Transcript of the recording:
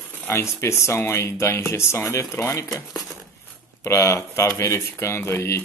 A inspeção aí da injeção eletrônica para estar verificando aí.